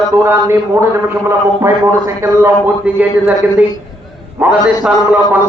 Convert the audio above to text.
దూరాన్ని 3 నిమిషముల 33 సెకండ్లలో పూర్తి చేయడం జరిగింది. మొదటి స్థానంలో.